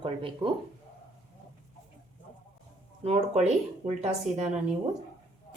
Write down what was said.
ಕೊಳ್ಬೇಕು. ನೋಡ್ಕೊಳ್ಳಿ, ಉಲ್ಟಾ ಸೀದಾನ ನೀವು.